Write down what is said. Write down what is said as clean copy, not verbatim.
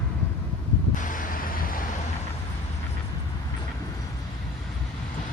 (no speech)